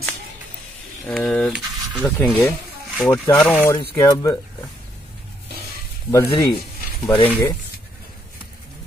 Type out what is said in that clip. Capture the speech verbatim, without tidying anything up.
रखेंगे और चारों ओर इसके अब बजरी भरेंगे।